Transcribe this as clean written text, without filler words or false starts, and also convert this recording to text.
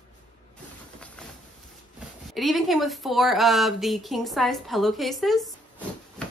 It even came with 4 of the king size pillowcases.